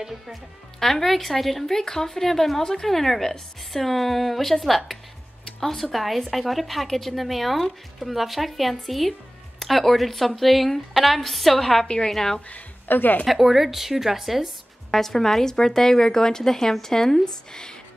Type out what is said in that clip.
I'm very excited. I'm very confident, but I'm also kind of nervous. So wish us luck. Also guys, I got a package in the mail from LoveShackFancy. I ordered something and I'm so happy right now. Okay, I ordered two dresses. Guys, for Maddie's birthday, we're going to the Hamptons.